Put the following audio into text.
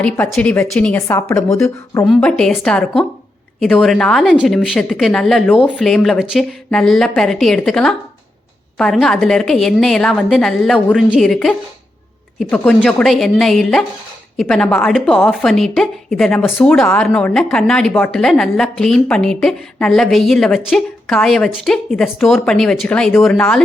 பச்சடி வச்சு நீங்கள் சாப்பிடும்போது ரொம்ப டேஸ்ட்டாக இருக்கும். இதை ஒரு 4-5 நிமிஷத்துக்கு நல்லா லோ ஃப்ளேமில் வச்சு நல்லா பெரட்டி எடுத்துக்கலாம். பாருங்கள், அதில் இருக்க எண்ணெயெல்லாம் வந்து நல்லா உறிஞ்சி இருக்குது. இப்போ கொஞ்சம் கூட எண்ணெய் இல்லை. இப்போ நம்ம அடுப்பை ஆஃப் பண்ணிவிட்டு இதை நம்ம சூடு ஆறினோடனே கண்ணாடி பாட்டிலை நல்லா க்ளீன் பண்ணிவிட்டு நல்லா வெயிலில் வச்சு காய வச்சுட்டு இதை ஸ்டோர் பண்ணி வச்சுக்கலாம். இது ஒரு 4